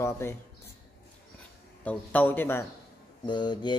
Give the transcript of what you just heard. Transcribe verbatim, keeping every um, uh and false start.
រាប់ទេតូចតូចទេបាទបើនិយាយ។